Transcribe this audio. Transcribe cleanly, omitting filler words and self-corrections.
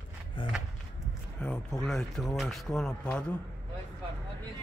Evo, pogledajte, ovo je sklono padu.